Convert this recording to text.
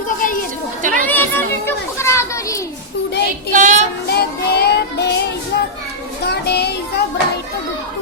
چلو۔ چپ کرا دیو جی۔ Today it is Sunday. The day is a bright.